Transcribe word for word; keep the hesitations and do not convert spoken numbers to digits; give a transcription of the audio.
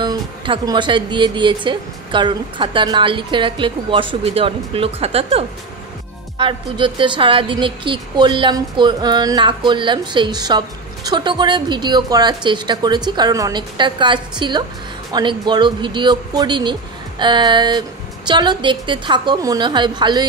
ঠাকুরমশাই দিয়ে দিয়েছে, কারণ খাতা না লিখে রাখলে খুব অসুবিধে, অনেকগুলো খাতা তো। আর পুজোতে সারাদিনে কি করলাম না করলাম সেই সব ছোট করে ভিডিও করার চেষ্টা করেছি, কারণ অনেকটা কাজ ছিল, অনেক বড় ভিডিও করিনি। চলো দেখতে থাকো, মনে হয় ভালোই।